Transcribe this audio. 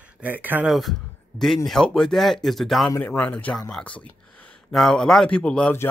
That kind of didn't help with that is the dominant run of Jon Moxley. Now, a lot of people love Jon.